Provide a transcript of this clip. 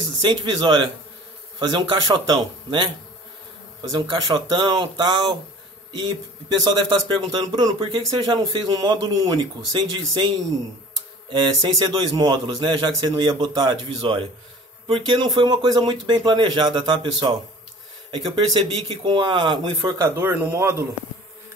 Sem divisória. Fazer um caixotão, né? Fazer um caixotão, tal. E o pessoal deve estar se perguntando: Bruno, por que que você já não fez um módulo único, sem ser dois módulos, né? Já que você não ia botar a divisória. Porque não foi uma coisa muito bem planejada, tá, pessoal? É que eu percebi que com o enforcador no módulo,